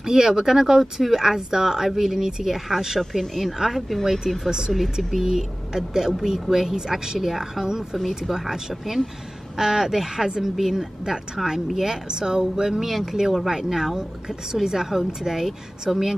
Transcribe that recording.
Yeah, we're gonna go to Asda. I really need to get house shopping in. I have been waiting for Sully to be at that week where he's actually at home for me to go house shopping. There hasn't been that time yet. So we're me and Khalil right now. Sully's at home today, so me and